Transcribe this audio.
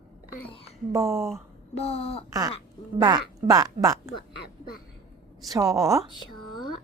อะไร บอ บอ อะ บะ บะ บะ บออะบะ ฉอ ชอ